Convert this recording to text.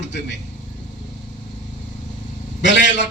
ಕೊಡ್ತೀನಿ. ಬೆಲೆ ಎಲ್ಲ.